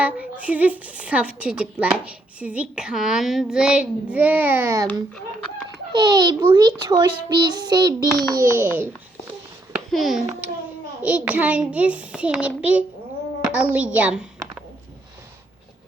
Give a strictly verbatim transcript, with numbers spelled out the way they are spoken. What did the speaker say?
Sizi saf çocuklar. Sizi kandırdım. Hey, bu hiç hoş bir şey değil. Hmm. İlk önce seni bir alayım.